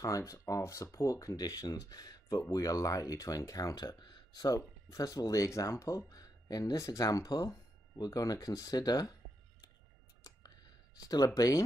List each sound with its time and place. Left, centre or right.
0.0 s speech: left
3.7 s speech: left
4.6 s speech: left
11.2 s speech: left